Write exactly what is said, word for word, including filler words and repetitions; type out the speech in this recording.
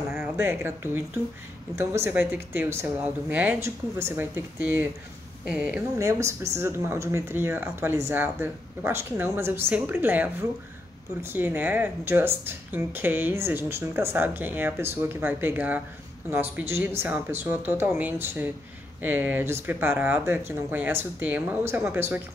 Nada, é gratuito. Então você vai ter que ter o seu laudo médico, você vai ter que ter. É, eu não lembro se precisa de uma audiometria atualizada. Eu acho que não, mas eu sempre levo, porque, né, just in case, a gente nunca sabe quem é a pessoa que vai pegar o nosso pedido, se é uma pessoa totalmente é, despreparada, que não conhece o tema, ou se é uma pessoa que